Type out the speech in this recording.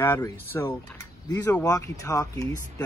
Batteries. So these are walkie-talkies.